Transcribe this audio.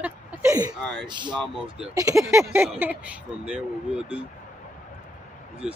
All right, you almost there. So from there, what we'll do, we just